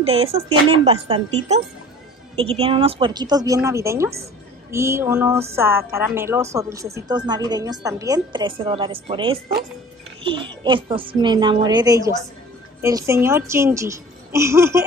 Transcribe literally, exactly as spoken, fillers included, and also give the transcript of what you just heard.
De esos tienen bastantitos. Y aquí tienen unos puerquitos bien navideños. Y unos uh, caramelos o dulcecitos navideños también. trece dólares por estos. Estos, me enamoré de ellos. El señor Gingy.